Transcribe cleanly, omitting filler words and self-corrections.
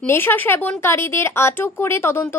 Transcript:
নেশা সেবনকারীদের আটক করে তদন্ত।